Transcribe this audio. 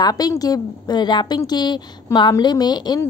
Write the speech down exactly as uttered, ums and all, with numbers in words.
Wrapping के wrapping के मामले में इन।